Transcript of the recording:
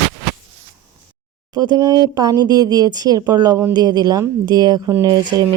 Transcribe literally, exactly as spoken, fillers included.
প্রথমে আমি পানি দিয়ে দিয়েছি, এরপর লবণ দিয়ে দিলাম, দিয়ে এখন নেড়ে চেড়ে।